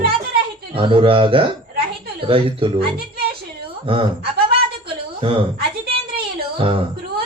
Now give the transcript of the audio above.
అనురాగ రహితులు, రహితులు, అతిద్వేషులు, అపవాదకులు, అజితేంద్రియులు,